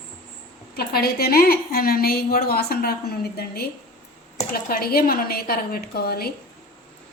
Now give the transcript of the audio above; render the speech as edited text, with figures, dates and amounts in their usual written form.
ఇట్లా కడిగితేనే నెయ్యి కూడా వాసన రాకుండా ఉండిద్దండి. ఇట్లా కడిగే మనం నెయ్యి కరగబెట్టుకోవాలి.